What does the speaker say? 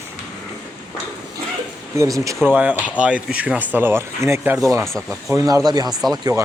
Bir de bizim Çukurova'ya ait 3 gün hastalığı var. İneklerde olan hastalıklar. Koyunlarda bir hastalık yok.